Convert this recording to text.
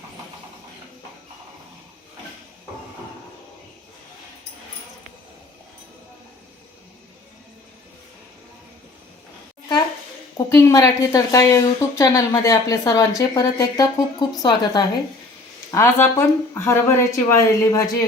नमस्कार, कुकिंग मराठी तडका या यूट्यूब चॅनलमध्ये आपले सर्वांचे परत एकदा खूप खूप स्वागत आहे. आज आपण हरभऱ्याची वाळलेली भाजी.